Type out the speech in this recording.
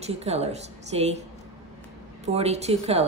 Two colors, see? 42 colors.